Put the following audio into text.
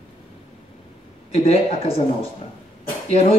Ed è a casa nostra. E a noi.